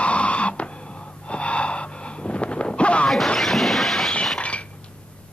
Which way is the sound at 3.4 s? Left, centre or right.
Centre.